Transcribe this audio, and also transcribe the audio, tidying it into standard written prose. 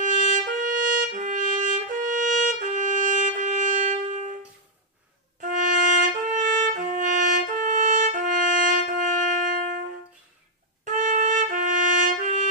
(no speech)